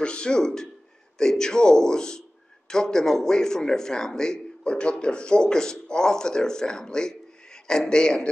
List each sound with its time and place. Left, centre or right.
0.0 s speech: centre